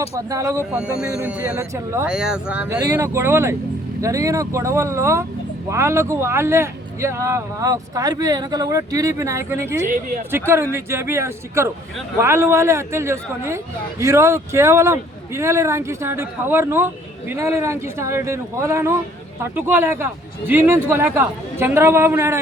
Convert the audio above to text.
14, 19 నుంచి ఎలక్షన్లో జరిగిన గొడవల్లో వాళ్ళకు వాళ్ళే స్కార్పియో వెనకలో కూడా టీడీపీ నాయకునికి స్టిక్కర్ ఉంది, జేబీఆర్ స్టిక్కరు. వాళ్ళు వాళ్ళే హత్యలు చేసుకొని ఈరోజు కేవలం పిన్నెల్లి రామకృష్ణారెడ్డి పవర్ను, పిన్నెల్లి రామకృష్ణారెడ్డి హోదాను తట్టుకోలేక, జీర్ణించుకోలేక చంద్రబాబు నాయుడు.